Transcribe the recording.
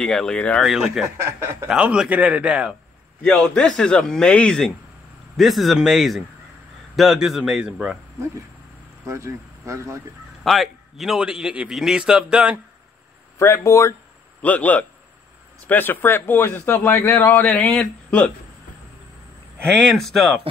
You got to look at it. I already looked at it. I'm looking at it now. Yo, this is amazing. This is amazing. Doug, this is amazing, bro. Thank you. Glad you like it. All right, you know what? If you need stuff done, fretboard, look. Special fretboards and stuff like that, all that hand, look. Hand stuff.